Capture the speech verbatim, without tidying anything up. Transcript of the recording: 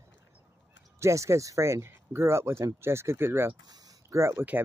Jessica's friend grew up with him. Jessica Goodrow grew up with Kevin.